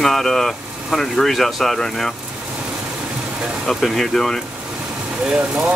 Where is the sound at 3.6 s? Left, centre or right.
Centre.